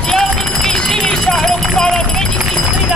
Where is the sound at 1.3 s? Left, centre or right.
Centre.